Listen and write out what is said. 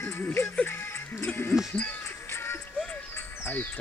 Ahí está.